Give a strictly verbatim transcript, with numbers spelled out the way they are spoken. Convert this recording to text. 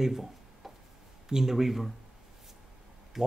Level in the river.